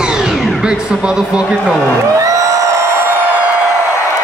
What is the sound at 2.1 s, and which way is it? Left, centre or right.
Music, right.